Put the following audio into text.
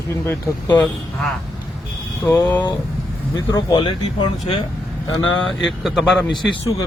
અશ્વિનભાઈ ઠક્કર. હા. તો મિત્રો, ક્વોલિટી પણ છે અને એક તમારા મિસિસ શું કરે?